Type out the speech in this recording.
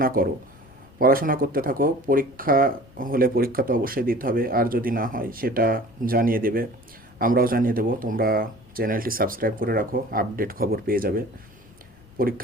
করো, পড়াশোনা করতে থাকো। পরীক্ষা হলে পরীক্ষা তো অবশ্যই দিতে হবে, আর যদি না হয় সেটা জানিয়ে দেবে, আমরাও জানিয়ে দেবো। তোমরা চ্যানেলটি সাবস্ক্রাইব করে রাখো, আপডেট খবর পেয়ে যাবে। পরীক্ষা।